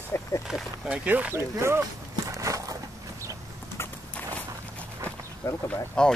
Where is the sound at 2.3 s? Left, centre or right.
Right.